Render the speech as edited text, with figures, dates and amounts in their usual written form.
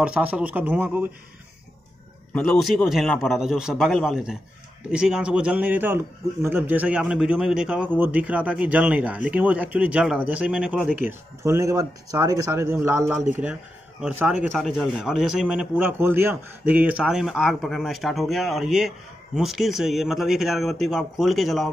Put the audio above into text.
और साथ साथ उसका धुआं को भी मतलब उसी को झेलना पड़ रहा था जो सब बगल वाले थे, तो इसी कारण से वो जल नहीं रहे थे। और मतलब जैसा कि आपने वीडियो में भी देखा होगा कि वो दिख रहा था कि जल नहीं रहा है, लेकिन वो एक्चुअली जल रहा था। जैसे ही मैंने खोला, देखिए खोलने के बाद सारे के सारे एकदम लाल लाल दिख रहे हैं और सारे के सारे जल रहे हैं। और जैसे ही मैंने पूरा खोल दिया, देखिए ये सारे में आग पकड़ना स्टार्ट हो गया। और ये मुश्किल से ये मतलब 1000 अगरबत्ती को आप खोल के जलाओ।